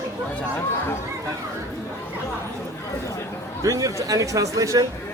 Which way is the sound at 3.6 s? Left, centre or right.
Right.